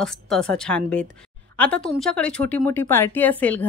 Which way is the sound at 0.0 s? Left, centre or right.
Centre.